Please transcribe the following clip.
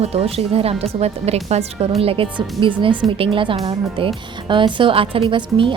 होतो. श्रीधर आमच्यासोबत ब्रेकफास्ट करून लगेच बिझनेस मीटिंगला जाणार होते. सो आजचा दिवस मी.